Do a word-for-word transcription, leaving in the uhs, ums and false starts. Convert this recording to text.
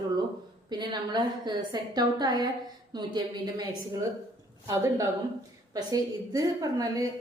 ഉള്ളൂ. പിന്നെ നമ്മളെ സെറ്റ് ഔട്ടായ നൂറ്റി അമ്പതിന്റെ മാക്സികൾ അതുണ്ടാകും. പക്ഷേ ഇത് പറഞ്ഞാൽ.